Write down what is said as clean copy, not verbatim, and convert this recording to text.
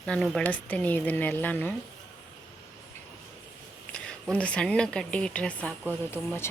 ನಾನು ಬಳಸ್ತೀನಿ ಇದನ್ನೆಲ್ಲನೂ. ಒಂದು ಸಣ್ಣ ಕಡ್ಡಿ ಇಟ್ಟರೆ ಸಾಕು, ಅದು ತುಂಬ.